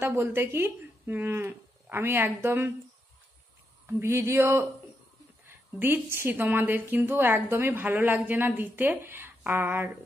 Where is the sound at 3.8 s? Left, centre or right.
Right.